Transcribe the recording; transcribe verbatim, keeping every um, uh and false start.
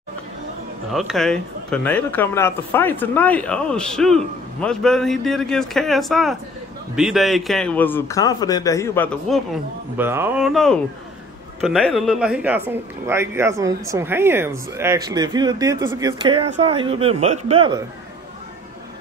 Okay, Pineda coming out to fight tonight. Oh shoot, much better than he did against K S I. B-Day can't was confident that he was about to whoop him, but I don't know. Pineda looked like he got some, like he got some, some hands. Actually, if he would have did this against K S I, he would have been much better.